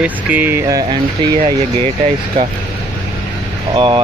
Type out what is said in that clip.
इसकी एंट्री है, ये गेट है इसका। और।